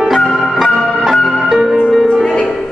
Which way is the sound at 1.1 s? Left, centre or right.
Centre.